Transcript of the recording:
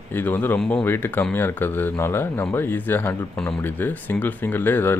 இது வந்து ரொம்பவும் வெயிட்டு கம்மியாக இருக்கிறதுனால நம்ம ஈஸியாக ஹேண்டில் பண்ண முடியுது. சிங்கிள் ஃபிங்கர்லேயே ஏதாவது.